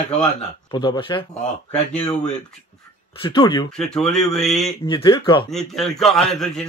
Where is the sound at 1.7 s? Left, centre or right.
Centre.